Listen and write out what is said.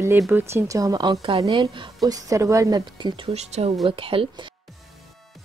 Les bottines تاهما en cannelle، والسروال ما بدلتوش حتى هو كحل.